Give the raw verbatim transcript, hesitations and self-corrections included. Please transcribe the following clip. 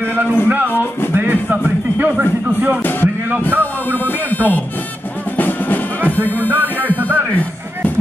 Del alumnado de esta prestigiosa institución en el octavo agrupamiento, secundaria estatales.